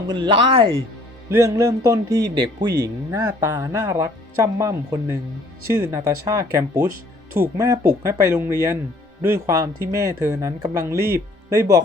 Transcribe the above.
กันเลยเรื่องเริ่มต้นที่เด็กผู้หญิงหน้าตาน่ารักจ้ำม่ำคนหนึ่งชื่อนาตาชาแคมปุชถูกแม่ปลุกให้ไปโรงเรียน ด้วยความที่แม่เธอนั้นกำลังรีบเลยบอก